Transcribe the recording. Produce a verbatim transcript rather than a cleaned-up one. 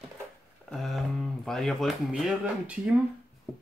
Ähm, weil ja wollten mehrere im Team.